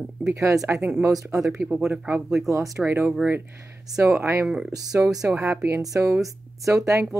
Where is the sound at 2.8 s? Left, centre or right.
Right.